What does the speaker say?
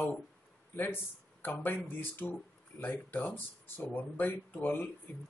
Now let's combine these two like terms. So 1 by 12 into